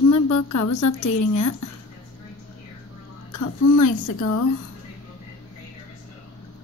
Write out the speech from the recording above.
My book, I was updating it a couple nights ago.